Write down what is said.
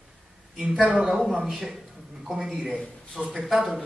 Interroga uno, come dire, sospettato.